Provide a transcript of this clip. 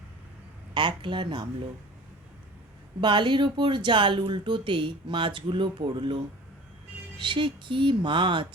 একলা নামল। বালির ওপর জাল উল্টোতেই মাছগুলো পড়ল। সে কি মাছ!